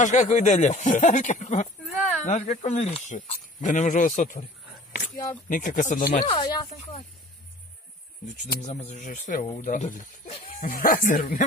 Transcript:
Znaš kako ide ljepše? Znaš kako miriše? Da ne može ovo se otvori. Nikakav sam domaćin. Ja sam hvat. Ću da mi zamažeš sve ovo da. Brazeru, ne.